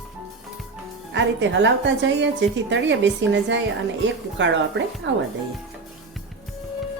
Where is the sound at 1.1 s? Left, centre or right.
Right.